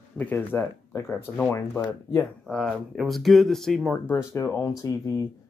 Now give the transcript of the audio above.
Because that crap's annoying. But yeah, it was good to see Mark Briscoe on TV.